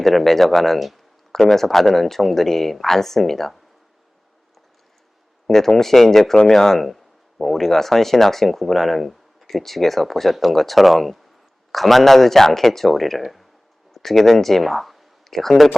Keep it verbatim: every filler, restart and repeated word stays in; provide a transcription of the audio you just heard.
를 맺어가는, 그러면서 받은 은총들이 많습니다. 근데 동시에 이제 그러면 뭐 우리가 선신악신 구분하는 규칙에서 보셨던 것처럼 가만 놔두지 않겠죠, 우리를. 어떻게든지 막 이렇게 흔들.